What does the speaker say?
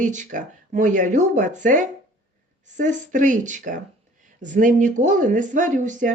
Моя люба це сестричка. З ним ніколи не сварюся.